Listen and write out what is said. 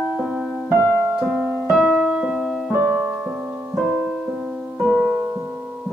(no speech)